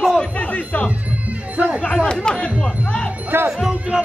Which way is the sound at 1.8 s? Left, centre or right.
Left.